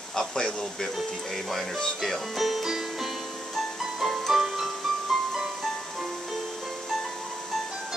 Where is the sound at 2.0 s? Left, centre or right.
Centre.